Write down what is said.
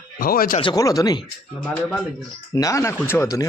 હવે ચાલશે, ખોલો તો નહીં. ના, ના, ખુલશે, વાંધો નહીં.